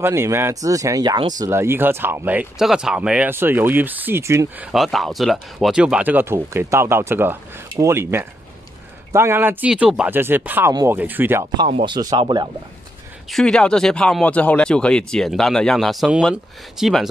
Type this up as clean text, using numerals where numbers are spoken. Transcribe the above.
盆里面之前养死了一颗草莓，这个草莓是由于细菌而导致的，我就把这个土给倒到这个锅里面。当然了，记住把这些泡沫给去掉，泡沫是烧不了的。去掉这些泡沫之后呢，就可以简单的让它升温，基本上。